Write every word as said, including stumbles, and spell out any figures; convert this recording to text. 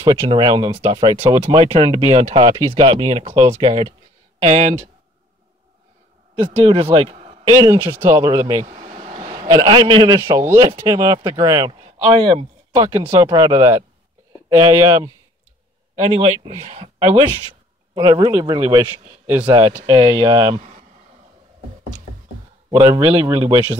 Switching around and stuff, right? So it's my turn to be on top. He's got me in a closed guard. And this dude is like eight inches taller than me. And I managed to lift him off the ground. I am fucking so proud of that. I, um, anyway, I wish, what I really, really wish is that a, um, what I really, really wish is